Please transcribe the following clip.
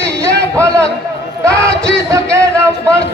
ये फलक ना जी सके ना मर।